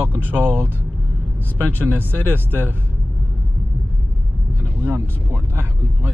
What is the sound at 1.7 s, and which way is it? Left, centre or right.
Speech, right.